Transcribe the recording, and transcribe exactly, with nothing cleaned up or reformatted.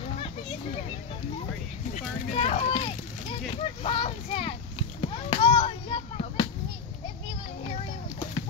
That way. That's what Mom's hat. Oh, yep. I think he, if he was here, he would.